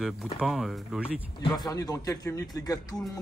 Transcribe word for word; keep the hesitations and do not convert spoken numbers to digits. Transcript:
Bout de pain, euh, logique. Il va faire nuit dans quelques minutes, les gars, tout le monde.